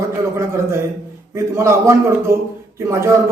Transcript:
लोकांना करत आहे. मी तुम्हाला आवाहन करतो की माझ्याबरोबर.